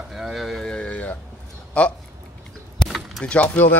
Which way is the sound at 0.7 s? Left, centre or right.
Centre.